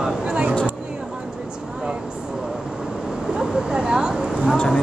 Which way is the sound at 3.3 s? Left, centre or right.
Centre.